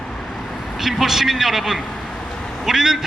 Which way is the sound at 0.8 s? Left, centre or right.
Centre.